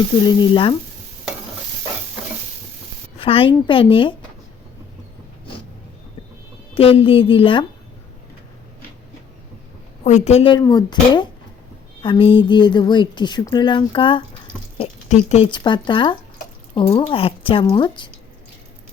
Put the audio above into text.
তুলে নিলাম। ফ্রাইং প্যানে তেল দিয়ে দিলাম। ওই তেলের মধ্যে আমি দিয়ে দেবো একটি শুকনো লঙ্কা, একটি তেজপাতা ও 1 চামচ।